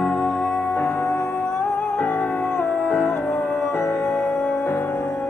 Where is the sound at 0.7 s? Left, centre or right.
Left.